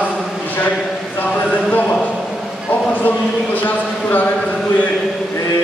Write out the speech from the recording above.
Dzisiaj zaprezentować. Oprócz Dominiki Kosiarskiej, która reprezentuje